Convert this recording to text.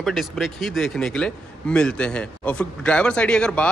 पे disc brake ही देखने के लिए मिलते हैं। और फिर ड्राइवर साइड ही अगर बात